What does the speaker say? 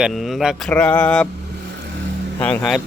อนนะครับ ห่างหาย